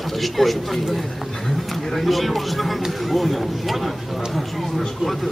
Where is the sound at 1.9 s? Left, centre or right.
Centre.